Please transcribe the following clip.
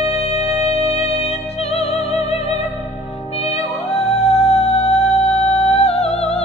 Behold.